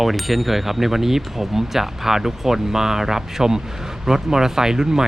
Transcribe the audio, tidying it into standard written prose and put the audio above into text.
วันนี้เช่นเคยครับ ในวันนี้ผมจะพาทุกคนมารับชมรถมอเตอร์ไซค์รุ่นใหม่